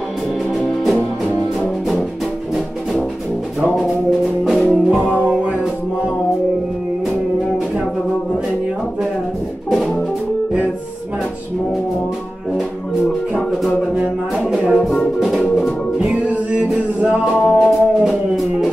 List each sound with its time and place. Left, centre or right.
4.5 s music: centre
14.4 s music: centre
16.5 s music: right
17.6 s music: centre